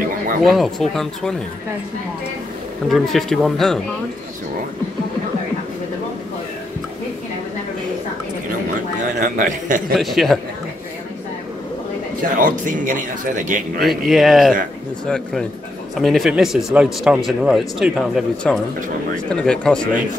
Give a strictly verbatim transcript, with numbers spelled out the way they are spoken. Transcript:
Wow, four pound twenty. hundred and fifty-one pounds. That's all right. You know, mate. No, no, mate. Yeah. It's that odd thing, isn't it? That's how they're getting round. Yeah, exactly. I mean, if it misses loads of times in a row, it's two pound every time. That's what I mean. It's going to get costly.